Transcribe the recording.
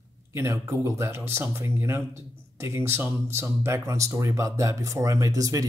You know, Google that or something, you know, digging some background story about that before I made this video.